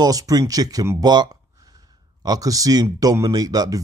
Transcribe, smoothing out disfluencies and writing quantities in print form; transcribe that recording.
Not a spring chicken, but I could see him dominate that division.